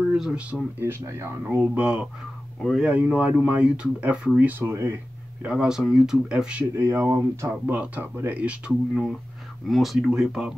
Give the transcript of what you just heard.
Or some ish that y'all know about. Or yeah, you know, I do my YouTube effery, so hey, if y'all got some YouTube F shit that y'all want me to talk about that ish too, you know. We mostly do hip hop.